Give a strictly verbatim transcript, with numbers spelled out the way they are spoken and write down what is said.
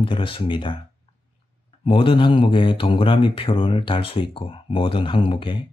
힘들었습니다. 모든 항목에 동그라미 표를 달 수 있고 모든 항목에.